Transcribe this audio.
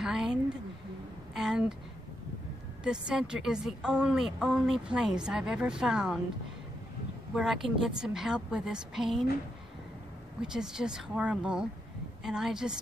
Kind, and the center is the only place I've ever found where I can get some help with this pain, which is just horrible. And I just